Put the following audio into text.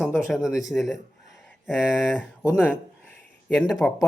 സന്തോഷം എന്താണെന്ന് വെച്ച് കഴിഞ്ഞാൽ, ഒന്ന്, എന്റെ പപ്പ.